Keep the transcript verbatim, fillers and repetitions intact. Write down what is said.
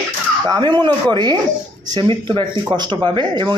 তা আমি মনে করি সে মৃত্যু ব্যক্তি কষ্ট পাবে এবং।